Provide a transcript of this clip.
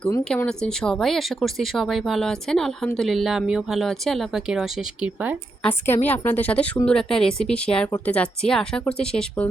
কেমন আছেন সবাই? আশা করছি সবাই ভালো আছেন। আলহামদুলিল্লাহ আমিও ভালো আছি, আল্লাহ পাকের অশেষ কৃপায়। আজকে আমি আপনাদের সাথে সুন্দর একটা রেসিপি শেয়ার করতে যাচ্ছি। আশা করছি শেষ পর্যন্ত।